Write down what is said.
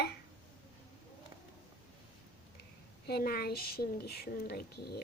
Hemen şimdi şunu da giyelim.